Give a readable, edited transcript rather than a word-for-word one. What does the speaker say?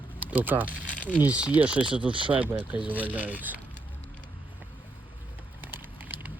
Только не съешь, если тут шайба якась валяється.